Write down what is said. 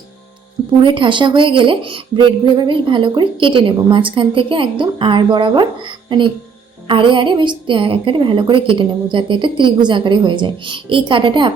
পুরে ঠাসা হয়ে গেলে ব্রেডগুলো এবার বেশ ভালো করে কেটে নেব মাঝখান থেকে একদম আর বরাবর, মানে আড়ে আড়ে বেশ একেবারে ভালো করে কেটে নেবো যাতে এটা ত্রিভুজ আকারে হয়ে যায়। এই কাটাটা।